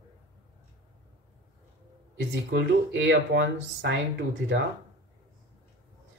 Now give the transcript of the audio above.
Is equal to a upon sine 2 theta.